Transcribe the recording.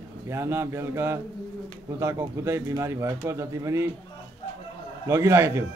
बिहान बेलुका कुदाको कुदै बिमारी भएको जति पनि लगिरहेको थियो।